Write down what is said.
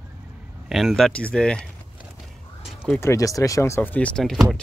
And that is the quick registrations of this 2014.